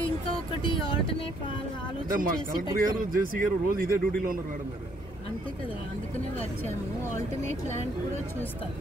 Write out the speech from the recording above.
ఇంకా ఒకటి ఆల్టర్నేట్ అంటే మా కలెక్టర్ గారు, జేసీ గారు రోజు ఇదే డ్యూటీలో ఉన్నారు మేడం గారు. అంతే కదా, అందుకనే వచ్చాము. ఆల్టర్నేట్ ల్యాండ్ కూడా చూస్తాం.